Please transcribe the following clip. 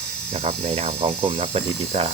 นะครับในนามของกลุ่มนักประดิษฐ์อิสระ